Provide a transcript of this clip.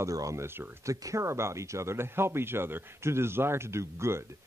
On this earth, to care about each other, to help each other, to desire to do good.